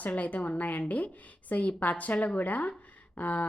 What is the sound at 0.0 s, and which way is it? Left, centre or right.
A woman's voice, left.